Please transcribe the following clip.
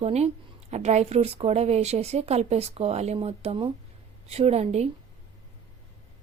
ఆ dry fruits కూడా వేసేసి కలిపేసుకోవాలి మొత్తము. చూడండి.